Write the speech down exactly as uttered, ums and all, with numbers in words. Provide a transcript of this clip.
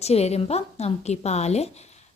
വരുമ്പം നമുക്ക് ഈ പാല്